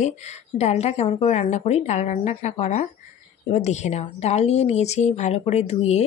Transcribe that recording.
ডালটা কেমন করে রান্না করি, ডাল রান্নাটা করা এবার দেখে নাও। ডাল নিয়ে নিয়েছি ভালো করে ধুয়ে।